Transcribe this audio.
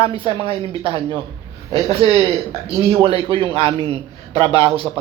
Sa mga inimbitahan nyo. Eh, kasi inihiwalay ko yung aming trabaho sa